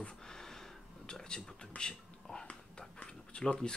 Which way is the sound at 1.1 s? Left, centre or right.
Centre.